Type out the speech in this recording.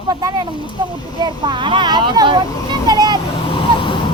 பார்த்தாலும் எனக்கு முத்தம் கொடுத்துட்டே இருப்பான். ஆனா அதுல ஒண்ணும் கிடையாது.